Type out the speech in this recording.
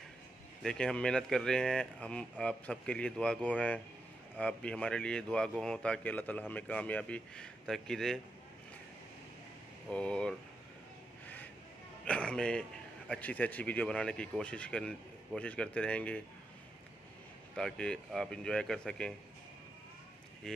देखें हम मेहनत कर रहे हैं, हम आप सबके लिए दुआ गो हैं, आप भी हमारे लिए दुआ गो हों ताकि अल्लाह ताला हमें कामयाबी तरक्की दे और हमें अच्छी से अच्छी वीडियो बनाने की कोशिश करते रहेंगे ताकि आप इंजॉय कर सकें। ये।